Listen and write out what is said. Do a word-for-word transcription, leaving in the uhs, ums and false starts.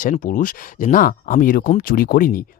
পুরুষ যে না, আমি এরকম চুরি করিনি।